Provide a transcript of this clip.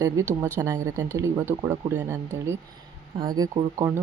ಇದ್ವಿ, ತುಂಬ ಚೆನ್ನಾಗಿರುತ್ತೆ ಅಂತೇಳಿ. ಇವತ್ತು ಕೂಡ ಕುಡಿಯೋಣ ಅಂತೇಳಿ ಹಾಗೆ ಕುಡ್ಕೊಂಡು.